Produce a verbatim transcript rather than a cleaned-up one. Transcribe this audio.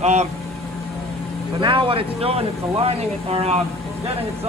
Um, so now what it's doing, it's aligning it, or um, it's getting itself.